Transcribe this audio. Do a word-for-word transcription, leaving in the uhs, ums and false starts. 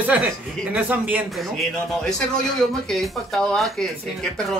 ese, en ese ambiente, ¿no? Sí, no, no, ese rollo yo me quedé impactado, ah, que, que, qué perrón.